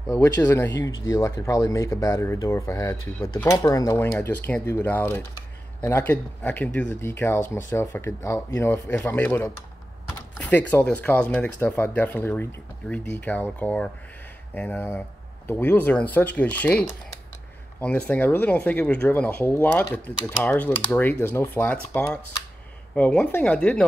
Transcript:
Which isn't a huge deal. I could probably make a battery door if I had to, but the bumper and the wing, I just can't do without it. And I can do the decals myself. I could, you know, if I'm able to fix all this cosmetic stuff, I'd definitely re-decal the car. And the wheels are in such good shape on this thing. I really don't think it was driven a whole lot. The tires look great. There's no flat spots. One thing I did